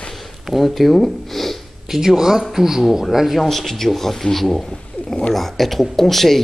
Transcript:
On était où? Qui durera toujours, l'alliance qui durera toujours. Voilà, être au conseil.